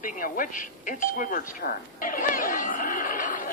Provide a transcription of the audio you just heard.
Speaking of which, it's Squidward's turn.